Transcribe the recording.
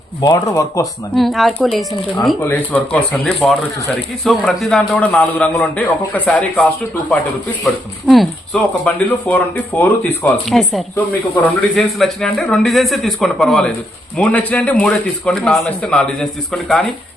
Border work వస్తుందండి. Arko Lay's ఉంటుంది. Arko lace work వస్తుంది బార్డర్ వచ్చేసరికి. సో ప్రతి దాంట్లో కూడా నాలుగు రంగులు ఉంటాయి. ఒక్కొక్క శారీ కాస్ట్ ₹240 పడుతుంది. సో ఒక బండిలో ఫోర్ ఉంటే ఫోర్ తీసుకోవాల్సింది. Yes, sir. So మీకు ఒక రెండు డిజైన్స్ నచ్చినాయి అంటే రెండు డిజైన్స్ తీసుకోండి, పర్వాలేదు. మూడు నచ్చినాయి అంటే మూడే తీసుకోండి, నాలుగు నచ్చితే నాలుగు డిజైన్స్ తీసుకోండి. కానీ